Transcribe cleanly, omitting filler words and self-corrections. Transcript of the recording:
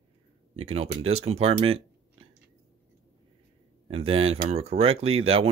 You can open this compartment. And then if I remember correctly, that one